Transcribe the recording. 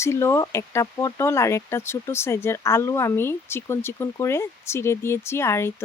ছিল একটা পটল আর একটা ছোট সাইজের আলু আমি চিকন চিকন করে চিড়ে দিয়েছি। আর এই তো।